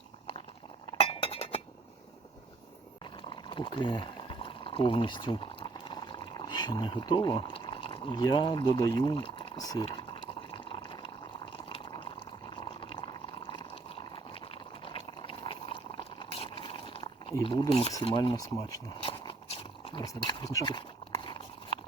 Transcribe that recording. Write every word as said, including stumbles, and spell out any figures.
Поки повністю ще не готово, я додаю сир. І буде максимально смачно. Зараз треба розмішати.